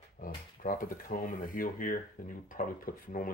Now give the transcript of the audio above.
Drop of the comb in the heel here, then you would probably put normally.